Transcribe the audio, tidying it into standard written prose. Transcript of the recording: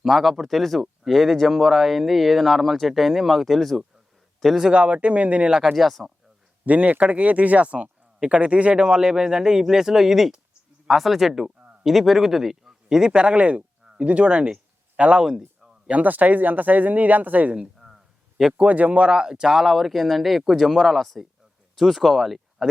మాకు అప్పుడు తెలుసు ఏది జంబోరా అయింది, ఏది నార్మల్ చెట్టు అయింది మాకు తెలుసు. తెలుసు కాబట్టి మేము దీన్ని ఇలా కట్ చేస్తాం. దీన్ని ఇక్కడికి తీసేస్తాం. ఇక్కడికి తీసేయడం వల్ల ఏమైందంటే ఈ ప్లేస్లో ఇది అసలు చెట్టు, ఇది పెరుగుతుంది, ఇది పెరగలేదు. ఇది చూడండి ఎలా ఉంది, ఎంత సైజు ఉంది, ఇది ఎంత సైజు ఉంది. ఎక్కువ జంబోరా చాలా వరకు ఏంటంటే ఎక్కువ జంబోరాలు వస్తాయి, చూసుకోవాలి. అది.